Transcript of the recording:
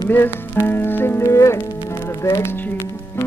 Miss Cinderella Backstreet.